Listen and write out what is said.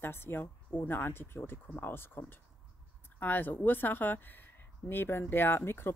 Dass ihr ohne Antibiotikum auskommt. Also Ursache neben der